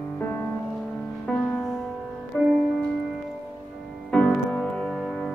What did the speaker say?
(no speech)